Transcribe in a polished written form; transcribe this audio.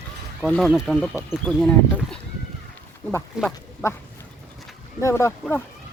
കൊണ്ടുവന്നിട്ടുണ്ട് പപ്പിക്കുഞ്ഞിനായിട്ട്. ബാ ബാ ബാ, ഇതാ ഇവിടെ ഇവിടെ.